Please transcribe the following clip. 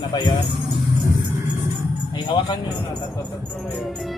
Na ba yun? Ay, hawakan nyo na. Tatlo-tatlo kayo.